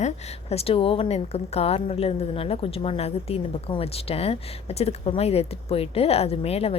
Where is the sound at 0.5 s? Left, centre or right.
Left.